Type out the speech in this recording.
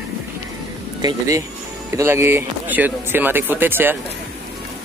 Oke, jadi kita lagi shoot cinematic footage ya.